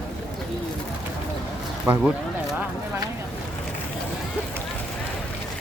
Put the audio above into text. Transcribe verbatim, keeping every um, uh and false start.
ไปวุฒ ไหนวะไม่ไร